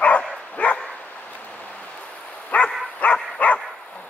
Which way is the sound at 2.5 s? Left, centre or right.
Left.